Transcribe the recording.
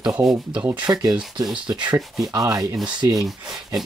The whole trick is to trick the eye into seeing an